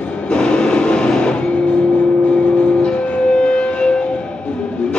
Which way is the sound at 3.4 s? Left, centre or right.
Centre.